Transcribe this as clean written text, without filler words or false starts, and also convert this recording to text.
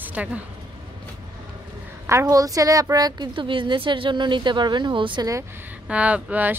টাকা। আর হোলসেলে আপনারা কিন্তু বিজনেসের জন্য নিতে পারবেন হোলসেলে।